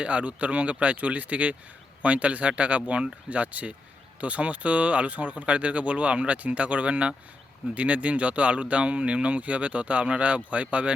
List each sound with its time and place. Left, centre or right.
0.0 s speech: right